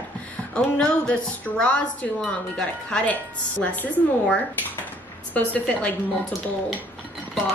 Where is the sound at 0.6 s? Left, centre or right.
Centre.